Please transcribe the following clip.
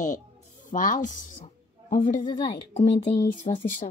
É falso ou verdadeiro? Comentem aí se vocês sabem.